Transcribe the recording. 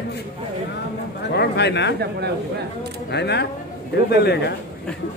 କଣ ଭାଇନା? ଭାଇନା, ଖେଳିଦେଲେ ଏକା।